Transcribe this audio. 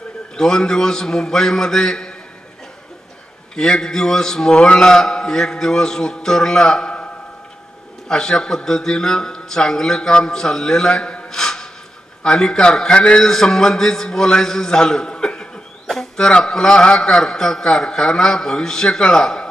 2 दिवस मुंबईमध्ये, एक दिवस मोहोळला, एक दिवस उत्तरला, अशा पद्धतीनं चांगलं काम चाललेलं आहे. आणि कारखान्याच्या संबंधित बोलायचं झालं तर आपला हा कारखाना भविष्यकाळात.